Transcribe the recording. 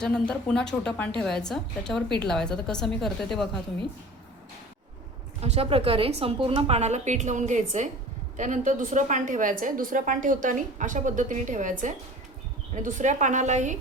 त्याच्यानंतर पुन्हा छोटं पान ठेवायचं, त्याच्यावर पीठ लावायचं. तर कसं मी करते ते बघा तुम्ही. अशा प्रकारे संपूर्ण पानाला पीठ लावून घ्यायचं आहे. त्यानंतर दुसरं पान ठेवायचं आहे. दुसरं पान ठेवताना अशा पद्धतीने ठेवायचं आहे आणि दुसऱ्या पानालाही.